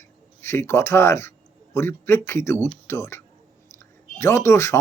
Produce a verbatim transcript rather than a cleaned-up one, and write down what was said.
সেই কথার পরিপ্রেক্ষিতে উত্তর। যত।